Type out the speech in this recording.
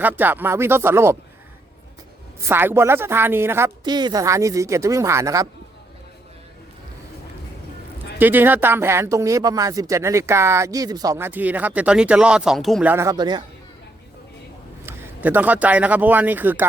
ครับจะมาวิ่งทดสอบระบบ สายอุบลราชธานีนะครับ ที่สถานีศรีเกตจะวิ่งผ่านนะครับ จริงๆ ถ้าตามแผนตรงนี้ประมาณ 17นาฬิกา22 นาทีนะครับ แต่ตอนนี้จะลอด2ทุ่มแล้วนะครับ ตอนนี้ แต่ต้องเข้าใจนะครับ เพราะว่านี่คือการ